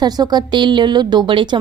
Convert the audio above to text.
सरसों का तेल ले लो 2 बड़े चम्मच।